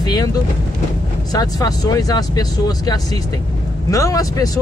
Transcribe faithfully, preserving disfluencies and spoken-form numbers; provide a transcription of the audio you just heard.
Devendo satisfações às pessoas que assistem. Não às pessoas.